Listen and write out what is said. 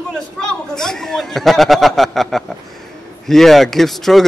Going to struggle because I'm going to get that water. Yeah, keep struggling.